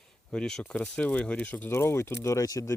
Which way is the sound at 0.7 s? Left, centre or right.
Left.